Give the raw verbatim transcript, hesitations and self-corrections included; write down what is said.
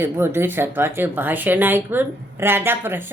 बोधिसत्वाचे भाषण ऐकून राजा प्रसन्न.